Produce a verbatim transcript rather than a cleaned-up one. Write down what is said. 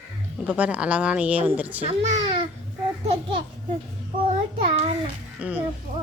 இப்போ பாரு, அழகான ஏ வந்துருச்சு. அம்மா போட்டுக்க போட்டான. ம்.